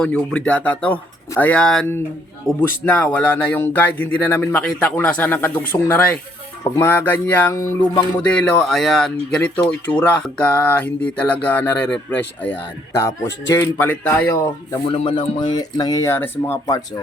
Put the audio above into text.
New breed ata to. Ayan, ubus na. Wala na yung guide. Hindi na namin makita kung nasaan ang kadugsong na rin. Pag mga ganyang lumang modelo, ayan, ganito itsura. Pagka hindi talaga nare-refresh, ayan. Tapos chain, palit tayo. Damo naman ang mga nangyayari sa mga parts, oh.